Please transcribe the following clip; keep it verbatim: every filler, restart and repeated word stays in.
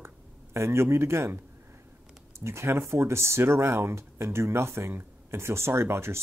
And you'll meet again. You can't afford to sit around and do nothing and feel sorry about yourself.